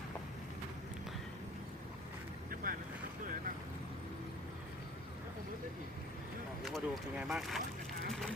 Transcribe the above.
มาดูเป็นไงบ้าง